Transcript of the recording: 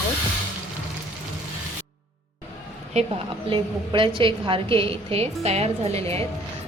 हे पहा, आपले भोपळ्याचे घारगे इथे तयार झालेले आहेत.